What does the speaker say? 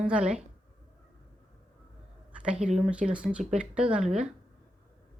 झालं आहे. आता हिरवी मिरची लसूणची पेस्ट घालूया.